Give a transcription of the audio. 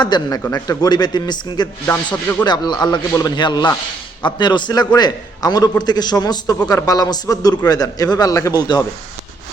দেন না কেন, একটা গরিব এতিম মিসকিনকে দান সদকা করে আল্লাহকে বলবেন, হে আল্লাহ, আপনি রসিলা করে আমার উপর থেকে সমস্ত প্রকার বালা মুসিবত দূর করে দেন। এভাবে আল্লাহকে বলতে হবে।